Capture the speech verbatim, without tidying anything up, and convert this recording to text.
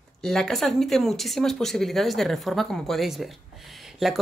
La casa admite muchísimas posibilidades de reforma, como podéis ver. La